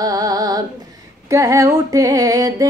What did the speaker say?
कह उठे।